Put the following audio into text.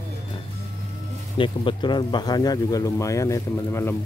Nah, ini kebetulan bahannya juga lumayan ya teman-teman,